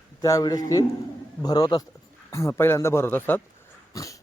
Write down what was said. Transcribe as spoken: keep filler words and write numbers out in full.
त्यावेळेस ते भरवत असतात, पहिल्यांदा भरवत असतात.